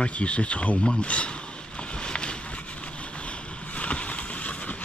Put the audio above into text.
Crikey, that's a whole month.